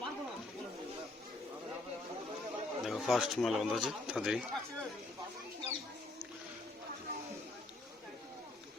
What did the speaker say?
দেখো ফার্স্ট মাল বাঁধা আছে তাড়াতাড়ি।